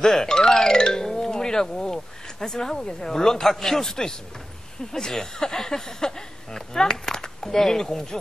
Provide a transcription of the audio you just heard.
네. 애완동물이라고 말씀을 하고 계세요. 물론 다 키울 수도 있습니다. 예. 네. 이름이 공주.